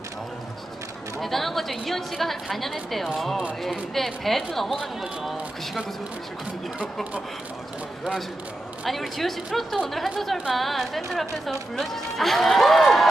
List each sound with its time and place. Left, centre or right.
1.2 s a woman's voice: centre
8.8 s a woman's voice: centre